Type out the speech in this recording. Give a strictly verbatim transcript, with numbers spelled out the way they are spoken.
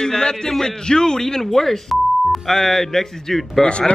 You left him with Jude, even worse. Alright, next is Jude. Bro, I don't